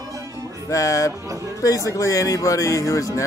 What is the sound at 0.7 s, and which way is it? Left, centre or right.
Music, left.